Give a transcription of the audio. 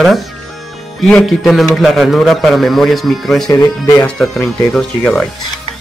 Y aquí tenemos la ranura para memorias micro SD de hasta 32 GB.